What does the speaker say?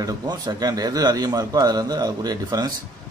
Second எது அதிகமாக இருக்கோ அதுலேருந்து அதுக்குரிய டிஃபரன்ஸ்.